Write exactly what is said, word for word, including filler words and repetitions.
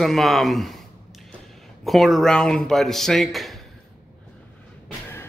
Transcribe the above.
Some um, quarter round by the sink.